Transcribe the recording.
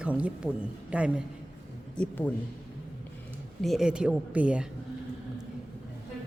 ของญี่ปุ่นได้ไหม ญี่ปุ่น นี่เอธิโอเปีย